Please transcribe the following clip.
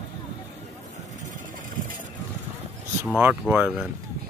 Smart boy van.